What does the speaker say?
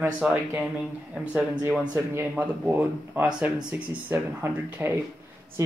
MSI Gaming M7Z170A motherboard, i7-6700K.